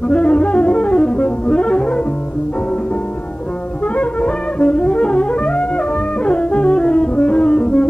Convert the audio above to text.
(no speech)